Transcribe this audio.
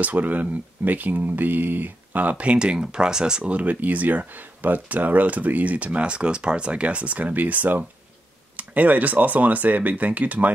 This would have been making the painting process a little bit easier, but relatively easy to mask those parts, I guess it's going to be. So anyway, I just also want to say a big thank you to